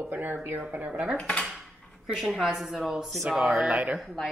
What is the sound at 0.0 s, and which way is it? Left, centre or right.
Speech, right.